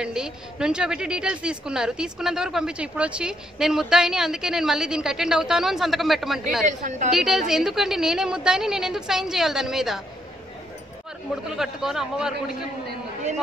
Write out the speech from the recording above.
నుంచోబెట్టి details తీసుకున్నారు. తీసుకున్నంత వరకు పంపించారు. ఇప్పుడు వచ్చి నేను ముద్దాయిని, అందుకే నేను మళ్ళీ దీనికి అటెండ్ అవుతాను అని సంతకం పెట్టమంటున్నారు. డీటెయిల్స్ ఎందుకండి? నేనే ముద్దాయిని, నేను ఎందుకు సైన్ చేయాలి దాని మీద? ముడుపులు కట్టుకొని అమ్మవారి గుడికి.